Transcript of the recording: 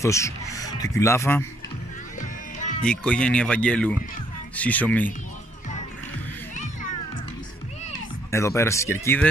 Του Κιουλάφα, η οικογένεια Ευαγγέλου σύσσωμη εδώ πέρα στις κερκίδες.